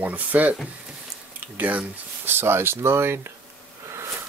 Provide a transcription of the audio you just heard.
Want to fit. Again, size 9.